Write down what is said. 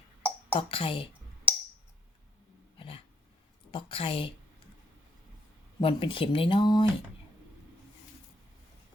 ตอกไข่ ไปละ ตอกไข่ เหมือนเป็นเข็มน้อยๆ